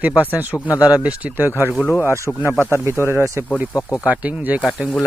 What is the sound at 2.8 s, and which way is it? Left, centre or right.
Speech, right.